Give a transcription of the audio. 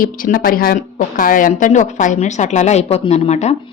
ఈ చిన్న పరిహారం ఒక ఎంతండి, ఒక 5 మినిట్స్ అట్లా అయిపోతుంది అనమాట.